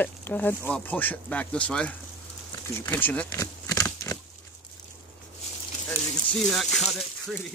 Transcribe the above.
Go ahead. Well, push it back this way because you're pinching it. As you can see, that cut it pretty.